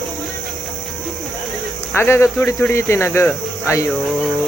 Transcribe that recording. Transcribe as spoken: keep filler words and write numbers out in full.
अगं अगं, थोडी थोडी येते ना ग. अयो.